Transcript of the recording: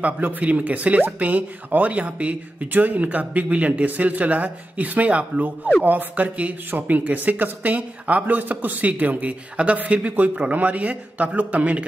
आप लोग फ्री में कैसे ले सकते हैं और यहाँ पे जो इनका big billion day cell चला है इसमें आप लोग ऑफ करके शॉपिंग कैसे कर सकते हैं। आप लोग सब कुछ सीख गए होंगे। अगर फिर भी कोई प्रॉब्लम आ रही है तो आप लोग कमेंट।